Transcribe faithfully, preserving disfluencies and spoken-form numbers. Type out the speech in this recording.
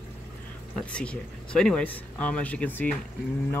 Let's see here. So anyways, um, as you can see, no.